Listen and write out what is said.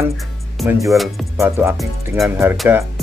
Menjual batu akik dengan harga